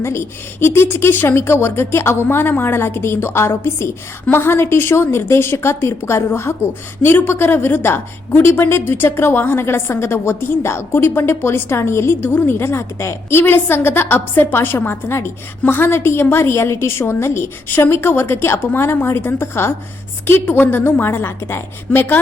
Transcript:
ನಲ್ಲಿ ಇತ್ತೀಚೆಗೆ ಶ್ರಮಿಕ ವರ್ಗಕ್ಕೆ ಅವಮಾನ ಮಾಡಲಾಗಿದೆ ಎಂದು ಆರೋಪಿಸಿ ಮಹಾನಟಿ ಶೋ ನಿರ್ದೇಶಕ, ತೀರ್ಪುಗಾರರು ಹಾಗೂ ನಿರೂಪಕರ ವಿರುದ್ಧ ಗುಡಿಬಂಡೆ ದ್ವಿಚಕ್ರ ವಾಹನಗಳ ಸಂಘದ ವತಿಯಿಂದ ಗುಡಿಬಂಡೆ ಪೊಲೀಸ್ ಠಾಣೆಯಲ್ಲಿ ದೂರು ನೀಡಲಾಗಿದೆ. ಈ ವೇಳೆ ಸಂಘದ ಅಫ್ಸರ್ ಪಾಷಾ ಮಾತನಾಡಿ, ಮಹಾನಟಿ ಎಂಬ ರಿಯಾಲಿಟಿ ಶೋನಲ್ಲಿ ಶ್ರಮಿಕ ವರ್ಗಕ್ಕೆ ಅಪಮಾನ ಮಾಡಿದಂತಹ ಸ್ಕಿಟ್ ಒಂದನ್ನು ಮಾಡಲಾಗಿದೆ.